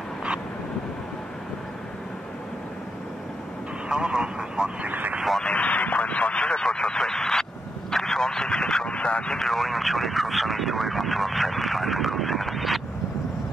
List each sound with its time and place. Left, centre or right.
3.9 s speech: centre
4.8 s speech: right
5.4 s vehicle: left
9.4 s speech: centre